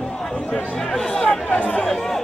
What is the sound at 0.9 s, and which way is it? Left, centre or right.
Chatter, centre.